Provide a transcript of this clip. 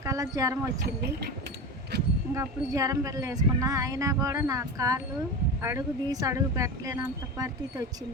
కల్లా జ్వరం వచ్చింది. ఇంకప్పుడు జ్వరం బిళ్ళ వేసుకున్నా. అయినా కూడా నా కాళ్ళు అడుగు తీసి అడుగు పెట్టలేనంత పరిస్థితి వచ్చింది.